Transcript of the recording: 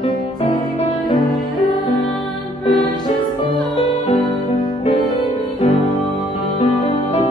Take my hand, precious Lord, lead me home.